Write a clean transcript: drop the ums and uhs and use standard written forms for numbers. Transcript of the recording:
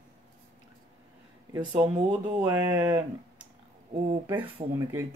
Eu só mudo o perfume, que ele